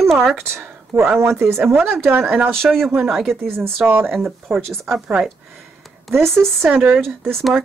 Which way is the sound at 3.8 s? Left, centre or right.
Right.